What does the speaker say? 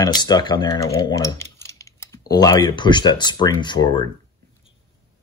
Kind of stuck on there and it won't want to allow you to push that spring forward.